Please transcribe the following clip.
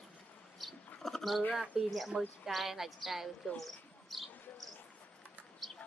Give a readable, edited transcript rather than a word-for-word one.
មើលអាពីរអ្នកមើលឆ្កែហើយឆ្កែវាចូល។